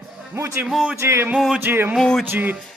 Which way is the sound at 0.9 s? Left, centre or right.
Right.